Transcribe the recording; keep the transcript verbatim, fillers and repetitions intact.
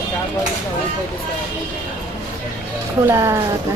খোলা আকাশ।